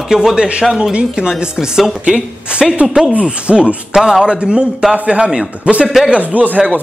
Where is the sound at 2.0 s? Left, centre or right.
Right.